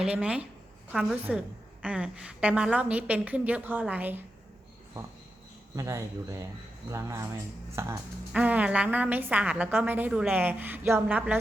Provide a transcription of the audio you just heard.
เลยไหมความรู้สึก แต่มารอบนี้เป็นขึ้นเยอะเพราะอะไร เพราะ ไม่ได้ดูแลล้างหน้าไม่สะอาด ล้างหน้าไม่สะอาดแล้วก็ไม่ได้ดูแลยอมรับแล้ว